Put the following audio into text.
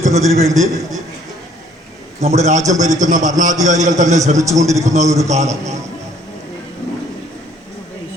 ക്കുന്നതിന് വേണ്ടി നമ്മുടെ രാജ്യം ഭരിക്കുന്ന ഭരണാധികാരികൾ തന്നെ ശ്രമിച്ചുകൊണ്ടിരിക്കുന്ന ഒരു കാലം.